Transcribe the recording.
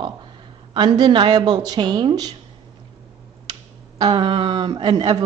Undeniable change, an